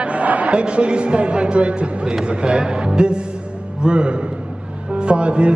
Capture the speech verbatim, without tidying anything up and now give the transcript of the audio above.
Make sure you stay hydrated, please, okay? This room, five years.